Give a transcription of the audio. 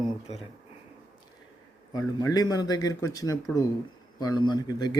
అవుతారని. వాళ్ళు మళ్ళీ మన దగ్గరికి వచ్చినప్పుడు వాళ్ళు మనకి దగ్గర.